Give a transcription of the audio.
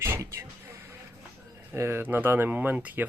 Пишіть. На даний момент є.